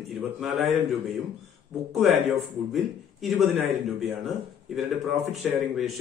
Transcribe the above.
24,000 രൂപയും book value of goodwill 20,000 രൂപയാണ്. ഇവരുടെ profit sharing ratio.